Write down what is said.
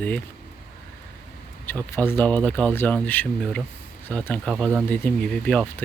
Değil. Çok fazla havada kalacağını düşünmüyorum. Zaten kafadan dediğim gibi bir hafta.